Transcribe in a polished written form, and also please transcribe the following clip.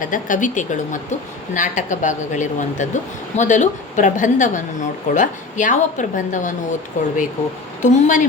ಕವಿತೆಗಳು ಮತ್ತು ನಾಟಕ ಭಾಗಗಳಿರುವಂಥದ್ದು. ಮೊದಲು ಪ್ರಬಂಧವನ್ನು ನೋಡ್ಕೊಳ್ಳುವ. ಯಾವ ಪ್ರಬಂಧವನ್ನು ಓದ್ಕೊಳ್ಬೇಕು? ತುಂಬಾ.